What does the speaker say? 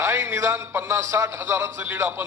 नाही, निदान 50-60 हजाराचं लीड आपण.